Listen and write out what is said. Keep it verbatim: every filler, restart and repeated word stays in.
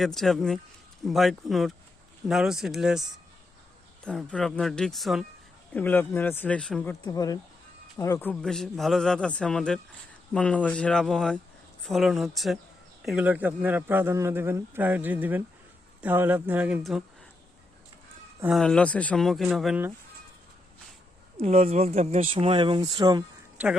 ক্ষেত্রে আপনি বাইকুনুর, narrow seedless, তারপর আপনার ডিকসন, এগুলো আপনারা সিলেকশন করতে পারেন। আরও খুব বেশি ভালো জাত আছে আমাদের বাংলাদেশের আবহাওয়ায় ফলন হচ্ছে, এগুলোকে আপনারা প্রাধান্য দেবেন, প্রায়োরিটি দিবেন, তাহলে আপনারা কিন্তু লসের সম্মুখীন হবেন না। লস বলতে আপনার সময় এবং শ্রম, টাকা।